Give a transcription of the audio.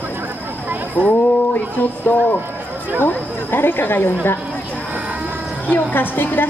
おーい、ちょっと。お、誰かが呼んだ。火を貸してくだ